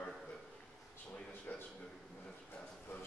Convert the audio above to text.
But Selena's got significant minutes, Papatos.